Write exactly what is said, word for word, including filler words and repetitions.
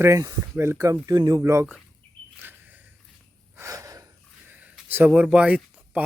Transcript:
Friend, welcome to new blog. समोर बाई.